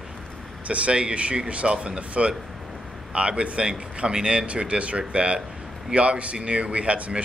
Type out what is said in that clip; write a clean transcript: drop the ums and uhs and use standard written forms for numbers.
To say you shoot yourself in the foot, I would think coming into a district that you obviously knew we had some issues.